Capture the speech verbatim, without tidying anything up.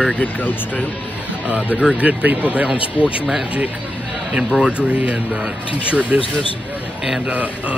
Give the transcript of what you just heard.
Very good coach, too. Uh, they're very good people. They own Sports Magic embroidery and uh, T-shirt business. And uh, uh,